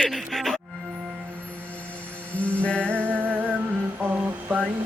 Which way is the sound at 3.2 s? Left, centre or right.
Right.